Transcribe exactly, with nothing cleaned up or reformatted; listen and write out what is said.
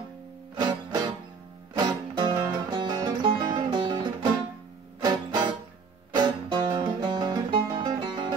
(no speech)